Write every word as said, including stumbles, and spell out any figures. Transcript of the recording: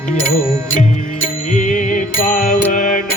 योगी पावन.